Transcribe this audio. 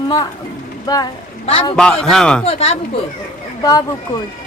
মা হ্যাঁ। বাবু কই? বাবু কই?